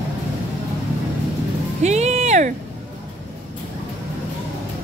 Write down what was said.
Here!